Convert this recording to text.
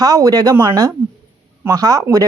മഹാ ഉരഗമാണ്. മഹാ.